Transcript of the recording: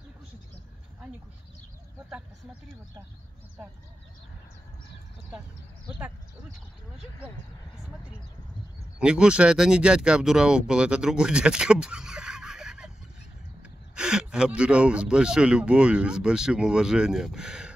Никушечка, а Никуш, вот так посмотри, вот так, вот так, вот так, вот так, ручку приложи к голове и смотри. Никуша, это не дядька Абдурауф был, это другой дядька был. Абдурауф с большой любовью и с большим уважением.